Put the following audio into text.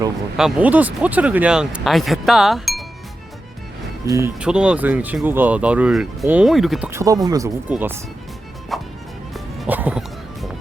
여러분. 아, 모든 스포츠를 그냥 아이 됐다. 이 초등학생 친구가 나를 이렇게 딱 쳐다보면서 웃고 갔어.